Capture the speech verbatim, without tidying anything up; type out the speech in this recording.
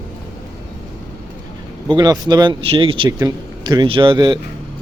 Bugün aslında ben şeye gidecektim. Trindade.